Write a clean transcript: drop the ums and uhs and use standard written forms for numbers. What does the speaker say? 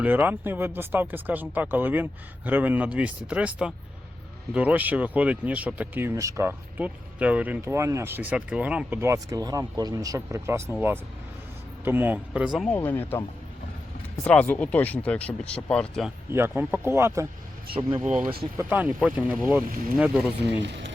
Толерантний вид доставки, скажімо так, але він гривень на 200-300 дорожче виходить, ніж отакий в мішках. Тут для орієнтування 60 кг, по 20 кг кожен мішок прекрасно влазить. Тому при замовленні там зразу уточнюйте, якщо більша партія, як вам пакувати, щоб не було лишніх питань і потім не було недорозумінь.